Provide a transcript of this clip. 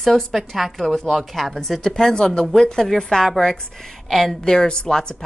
So spectacular with log cabins. It depends on the width of your fabrics, and there's lots of